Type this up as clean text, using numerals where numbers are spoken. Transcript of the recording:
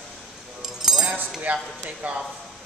Last, we have to take off